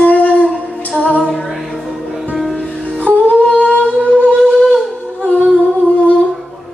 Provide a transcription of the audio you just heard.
Ooh.